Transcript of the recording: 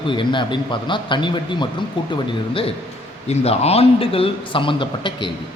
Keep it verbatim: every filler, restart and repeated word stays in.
என்ன அப்படின்னு பார்த்தோம்னா, தனி வட்டி மற்றும் கூட்டு வட்டியிலிருந்து இந்த ஆண்டுகள் சம்பந்தப்பட்ட கேள்வி.